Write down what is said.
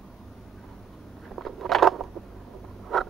(no speech)